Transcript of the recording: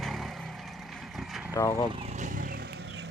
เราก็